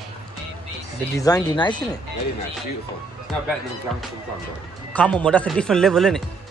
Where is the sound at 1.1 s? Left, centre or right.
Centre.